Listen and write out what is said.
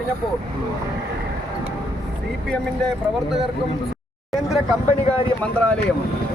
കഴിഞ്ഞപ്പോൾ CPM-ന്റെ പ്രവർത്തകർക്കും കേന്ദ്ര കമ്പനികാര്യ മന്ത്രാലയം.